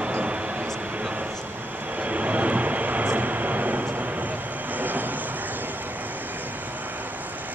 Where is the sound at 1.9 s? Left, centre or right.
Centre.